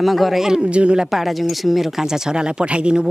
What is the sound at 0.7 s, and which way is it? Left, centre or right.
Speech, right.